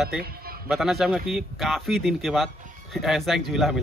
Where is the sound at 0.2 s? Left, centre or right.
Right.